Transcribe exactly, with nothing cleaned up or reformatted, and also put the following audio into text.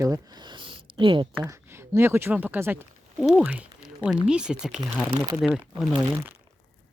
Это. Ну, я хочу вам показати. Ой, он місяць який гарний, подиви, воно він.